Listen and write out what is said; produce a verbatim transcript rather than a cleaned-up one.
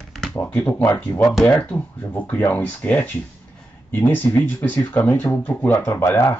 Então aqui estou com o arquivo aberto, já vou criar um sketch. E nesse vídeo especificamente eu vou procurar trabalhar.